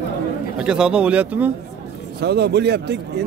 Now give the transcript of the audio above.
Aka, savdo bo'lyaptimi? Savdo bo'lyapti.